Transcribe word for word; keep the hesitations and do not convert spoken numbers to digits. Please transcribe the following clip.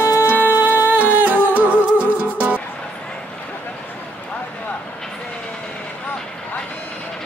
はい、ではせーの。